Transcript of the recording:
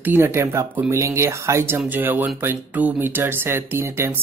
3 attempt आपको मिलेंगे। High jump जो है 1.2 मीटर्स है, 3 अटेम्प्ट।